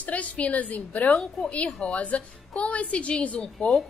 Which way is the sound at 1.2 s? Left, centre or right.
Left.